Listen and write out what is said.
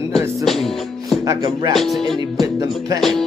Nursery. I can rap to any rhythm pattern.